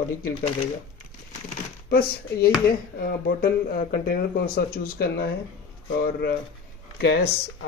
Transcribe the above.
ही किल कर देगा। बस यही है, बॉटल कंटेनर कौन सा चूज़ करना है और गैस।